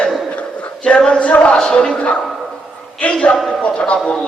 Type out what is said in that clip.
Chairman সাহেব আসলেই খারাপ। এই যে আপনি কথাটা বললেন।